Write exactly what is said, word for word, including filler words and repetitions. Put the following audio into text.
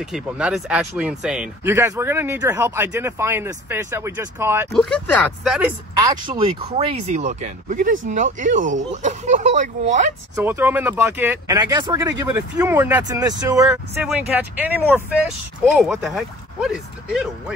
To keep them. That is actually insane. You guys, we're gonna need your help identifying this fish that we just caught. Look at that. That is actually crazy looking. Look at this. No, ew. Like what? So we'll throw them in the bucket, and I guess we're gonna give it a few more nets in this sewer. See if we can catch any more fish. Oh, what the heck? What is, the, ew, wait.